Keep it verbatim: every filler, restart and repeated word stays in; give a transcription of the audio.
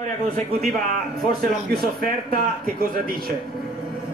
Consecutiva, forse la più sofferta, che cosa dice?